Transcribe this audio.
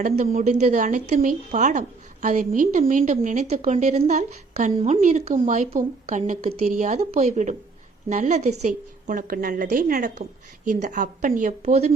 நடந்து முடிந்தது அனைத்துமே பாடம். அதை மீண்டும் மீண்டும் நினைத்து கொண்டிருந்தால் கண் முன் இருக்கும் வாய்ப்பும் கண்ணுக்கு தெரியாது போய்விடும். நல்லதை செய், உனக்கு நல்லதே நடக்கும். இந்த அப்பன் எப்போதுமே.